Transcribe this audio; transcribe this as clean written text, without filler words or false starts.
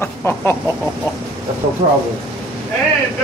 That's no problem. And